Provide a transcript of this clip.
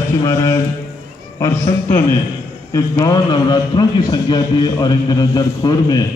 महाराज और संतों ने एक गौ नवरात्रों की संज्ञा दी और इन दिनों जड़खोर में।